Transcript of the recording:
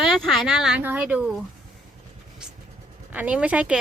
ไม่ได้ถ่ายหน้าร้านเขาให้ดู อันนี้ไม่ใช่เก